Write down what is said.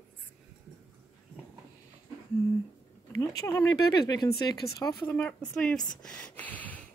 I'm not sure how many babies we can see because half of them are up the sleeves.